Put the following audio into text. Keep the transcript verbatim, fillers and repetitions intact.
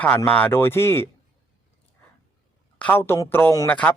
ผ่านมาโดยที่ เข้าตรงๆนะครับ